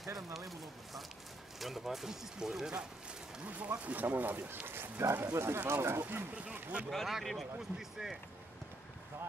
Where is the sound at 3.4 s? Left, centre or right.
Right.